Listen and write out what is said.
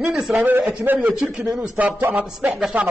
Nin islaameed ajnabiga jirkiina inuu istaabto amaad isdhex gashaan.